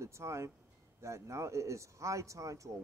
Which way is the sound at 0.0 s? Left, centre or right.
Right.